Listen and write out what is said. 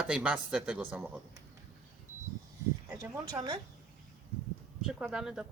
Tej masce tego samochodu. Także włączamy, przykładamy do